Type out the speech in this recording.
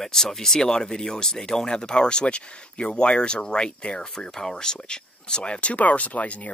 So if you see a lot of videos, they don't have the power switch. Your wires are right there for your power switch. So I have two power supplies in here.